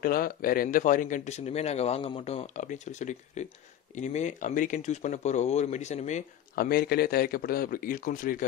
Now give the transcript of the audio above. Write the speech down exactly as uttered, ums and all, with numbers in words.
டோட்டலாக வேறு எந்த ஃபாரின் கண்ட்ரிஸ்லுமே நாங்கள் வாங்க மாட்டோம் அப்படின்னு சொல்லி சொல்லியிருக்காரு. இனிமேல் அமெரிக்கன் சூஸ் பண்ண போகிற ஒவ்வொரு மெடிசனுமே அமெரிக்காலே தயாரிக்கப்பட்டதாக இருக்கும்னு சொல்லியிருக்காரு.